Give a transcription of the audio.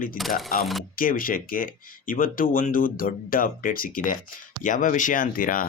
ಉಳಿದಿದ್ದ ಆ ಮುಖ್ಯ ವಿಷಯಕ್ಕೆ ಇವತ್ತು ಒಂದು ದೊಡ್ಡ ಅಪ್ಡೇಟ್ ಸಿಕ್ಕಿದೆ. ಯಾವ ವಿಷಯ ಅಂತೀರಾ?